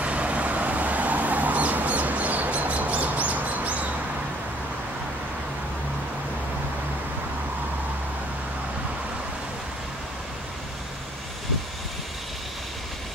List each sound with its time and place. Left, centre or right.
0.0 s vehicle: right